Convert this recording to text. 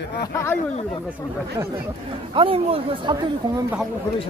아이고, 반갑습니다. 아니, 뭐, 그 사투리 공연도 하고 그러시.